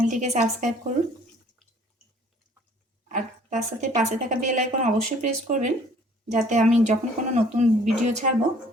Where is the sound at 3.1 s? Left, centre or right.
Right.